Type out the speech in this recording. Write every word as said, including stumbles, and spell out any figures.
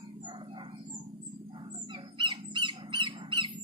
(no speech)